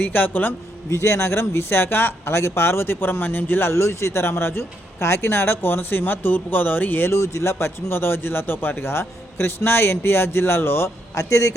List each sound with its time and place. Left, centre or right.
0.0 s speech: left
0.9 s speech: left
7.1 s speech: left
11.1 s a man's voice: left